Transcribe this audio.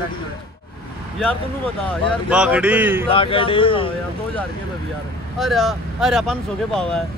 यार तू बता यार, बागड़ी। बागड़ी। यार 2000 के भाभी यार। अरे अरे 500 के भाव है।